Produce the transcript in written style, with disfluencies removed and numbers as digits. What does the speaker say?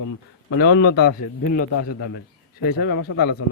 মানে অন্যতা আছে, ভিন্নতা আছে দামের, সেই হিসাবে আমার সাথে আলোচনা।